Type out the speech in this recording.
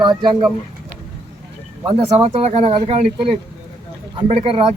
రాజ్యాంగం 100 సంవత్సరాల కన్నా అధికారాన్ని ఇస్తలేదు. అంబేద్కర్.